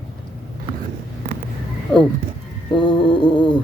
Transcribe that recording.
Oh.